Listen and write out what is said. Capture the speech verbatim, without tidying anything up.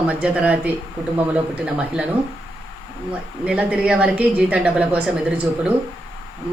మధ్యతరగతి కుటుంబంలో పుట్టిన మహిళను. నెల తిరిగే వరకు జీతం డబ్బుల కోసం ఎదురుచూపులు.